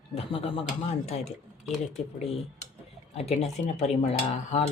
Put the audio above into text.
ಘಮ ಘಮ ಘಮ ಅಂತ ಇದೆ ಏಲಕ್ಕಿ ಪುಡಿ, ಆ ಗೆಣಸಿನ ಪರಿಮಳ, ಹಾಲು.